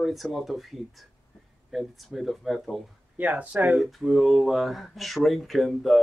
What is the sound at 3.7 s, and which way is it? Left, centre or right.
Speech, centre.